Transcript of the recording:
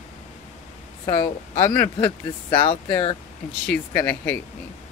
So I'm going to put this out there and she's going to hate me.